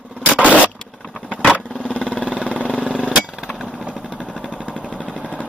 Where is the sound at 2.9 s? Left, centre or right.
Left.